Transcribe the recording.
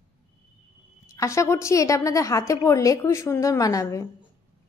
আশা করছি এটা আপনাদের হাতে পড়লে খুবই সুন্দর মানাবে।